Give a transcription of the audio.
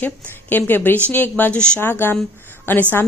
કેમ કે બ્રિજની એક બાજુ શાહ ગામ અને સામે.